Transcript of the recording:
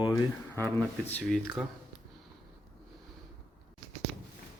Гарна підсвітка.